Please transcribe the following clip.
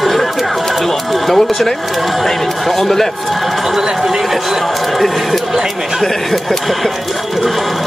No, what's your name? David. No, on the left. On the left, Hamish. Hamish.